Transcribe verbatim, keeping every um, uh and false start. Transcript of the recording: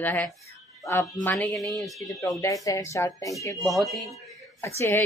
है। आप मानेंगे नहीं, उसके जो प्रोडक्ट है शार्क टैंक के बहुत ही अच्छे हैं।